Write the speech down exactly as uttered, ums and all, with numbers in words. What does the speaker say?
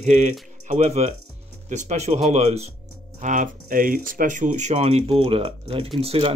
Here. However, the special holos have a special shiny border. I don't know if you can see that.